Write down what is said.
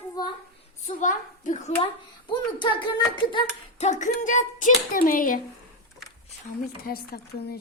Bu var, su var, bir var. Bunu takana kadar takınca çık demeyi. Şamil ters taktığını.